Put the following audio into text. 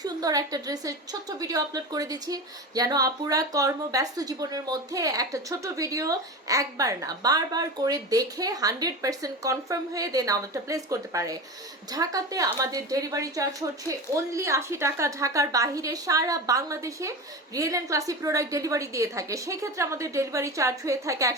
সুন্দর একটা ড্রেসের ছোট্ট ভিডিও আপলোড করে দিচ্ছি, যেন আপুরা কর্মব্যস্ত জীবনের মধ্যে একটা ছোট ভিডিও একবার না বারবার করে দেখে 100% কনফার্ম হয়ে দেন অর্ডারটা প্লেস করতে পারে। ঢাকাতে আমাদের ডেলিভারি চার্জ হচ্ছে অনলি 80 টাকা। ঢাকার বাহিরে সারা বাংলাদেশে real and classy product delivery দিয়ে থাকে, সেক্ষেত্রে আমাদের ডেলিভারি চার্জ হয়ে থাকে।